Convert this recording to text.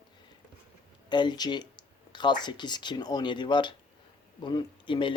LG K8 2017 var. Bunun IMEI.